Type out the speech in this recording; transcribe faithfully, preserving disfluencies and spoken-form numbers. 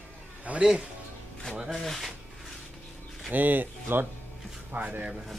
เอามาดิ โอ้ย นี่รถ ฝ่ายแดงนะครับ